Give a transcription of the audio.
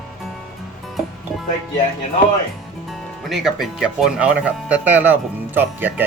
ใส่เกี๊ยเหียน้อย วันนี้ก็เป๋นเกี๊ยป่นเอานะครับ แต่แล้วผมชอบเกี๊ยแก๋